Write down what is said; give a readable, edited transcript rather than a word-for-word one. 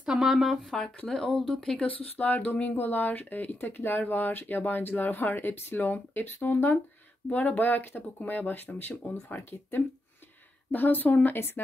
Tamamen farklı oldu. Pegasuslar, Domingolar, İthakiler var, yabancılar var, Epsilon. Epsilon'dan bu ara bayağı kitap okumaya başlamışım. Onu fark ettim. Daha sonra eskiden